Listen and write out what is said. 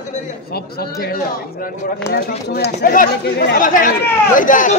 সব জায়গায়।